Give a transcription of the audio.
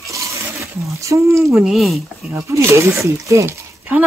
충분히 얘가 뿌리 내릴 수 있게 편한.